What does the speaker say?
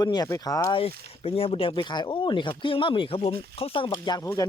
แหย่ไปขาย ไปแหย่มดแดงไปขาย โอ้ นี่ครับ คือยังมามื้อนี้ครับผม เขาสั่งบักยางผมกัน